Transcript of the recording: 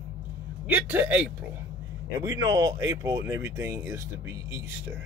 Get to April. And we know April and everything is to be Easter.